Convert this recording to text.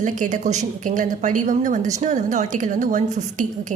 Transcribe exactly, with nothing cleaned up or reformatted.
கேட்ட கொஷின், ஓகேங்களா? இந்த படிவம்னு வந்துச்சுன்னா அது வந்து ஆர்டிகல் வந்து one fifty, okay.